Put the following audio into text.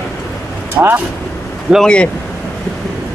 Ha? Belum lagi.